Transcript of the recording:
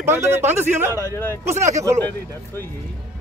बंद, बंद सी ना, कुसने आखेआ खोलो? बंदे दी डैथ होई गेई।